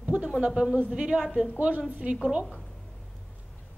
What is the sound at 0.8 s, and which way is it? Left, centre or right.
Speech, right.